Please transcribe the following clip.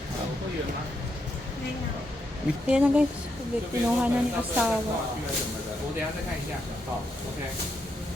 会员吗？ Ayan na guys. Kinuha na ni asawa. 我等一下再看一下。好，OK。